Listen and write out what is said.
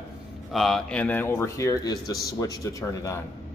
And then over here is the switch to turn it on.